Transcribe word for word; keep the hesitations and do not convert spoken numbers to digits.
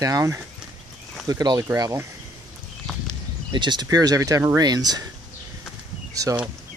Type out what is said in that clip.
Down. Look at all the gravel. It just appears every time it rains. So.